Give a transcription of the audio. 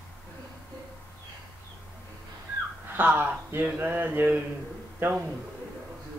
Ha, Dương đó Dương Trung.